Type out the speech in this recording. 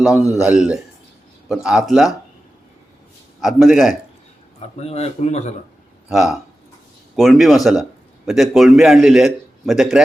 लावून झालेलं आहे, पण आतमध्ये काय? आतमध्ये कुळमी मसाला. हां, कोळंबी मसाला. मग ते कोळंबी आणलेले आहेत, मग त्या क्रॅक.